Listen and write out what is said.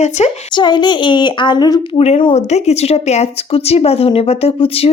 গেছে। চাইলে এই আলুর পুরের মধ্যে কিছুটা পেঁয়াজ কুচি বা ধনেপাতা কুচিও।